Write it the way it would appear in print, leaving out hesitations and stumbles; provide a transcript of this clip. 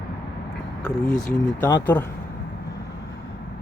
Круїз-лімітатор.